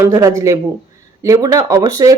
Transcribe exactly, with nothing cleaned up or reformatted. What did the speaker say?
গন্ধরাজ লেবু। লেবুটা অবশ্যই।